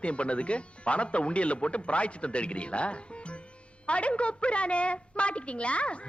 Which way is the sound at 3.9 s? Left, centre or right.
Left.